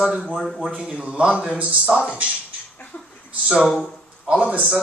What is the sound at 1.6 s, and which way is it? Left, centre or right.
Speech, right.